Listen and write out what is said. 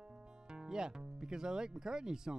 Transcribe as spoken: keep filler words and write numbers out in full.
Yeah, because I like McCartney's song.